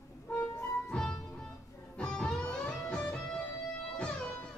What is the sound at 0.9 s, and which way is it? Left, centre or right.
Music, centre.